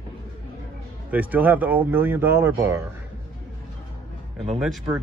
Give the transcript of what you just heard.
They still have the old $1 Million Bar. And the Lynchburg